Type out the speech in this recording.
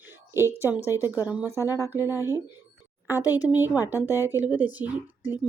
1 चमचा इथं गरम मसाला टाकलेला आहे. आता इथं मी एक वाटण तयार केलं होतं, त्याची क्लिप.